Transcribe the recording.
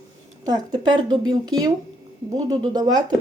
Так, тепер до білків буду додавати.